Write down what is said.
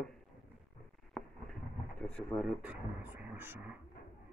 Trebuie să vă arăt așa.